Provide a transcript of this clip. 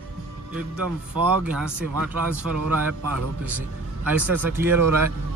एकदम फॉग यहाँ से वहाँ ट्रांसफर हो रहा है पहाड़ों पे से, ऐसा ऐसा क्लियर हो रहा है।